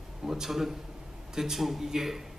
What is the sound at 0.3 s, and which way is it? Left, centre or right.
A man's voice, centre.